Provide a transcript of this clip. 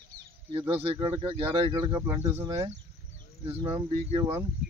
ये 10 एकड़ का, 11 एकड़ का प्लांटेशन है, जिसमें हम BK1।